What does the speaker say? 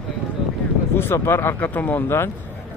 Bu safar arqa tomondan.